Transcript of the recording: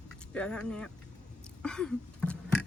เหลือเท่านี้